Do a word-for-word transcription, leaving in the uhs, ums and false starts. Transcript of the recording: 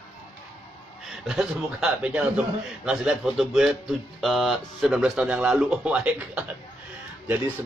Langsung buka H P-nya, langsung ngasih lihat foto gue tuh, uh, sembilan belas tahun yang lalu. Oh my god. Jadi.